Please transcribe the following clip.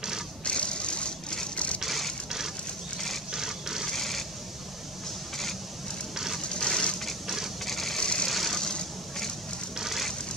(no speech)